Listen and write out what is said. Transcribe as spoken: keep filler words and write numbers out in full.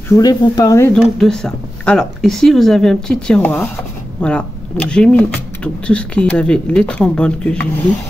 Je voulais vous parler donc de ça. Alors ici vous avez un petit tiroir, voilà. Donc j'ai mis donc, tout ce qui avait les trombones que j'ai mis.